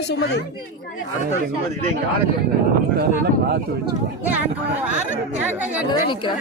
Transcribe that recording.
சுமதி. பார்த்து வச்சு. அங்கதான் நிக்கிறோம்.